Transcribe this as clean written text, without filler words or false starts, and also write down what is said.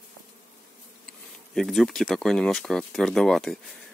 И к дюбке такой немножко твердоватый.